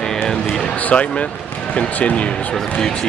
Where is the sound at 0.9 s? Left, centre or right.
Left.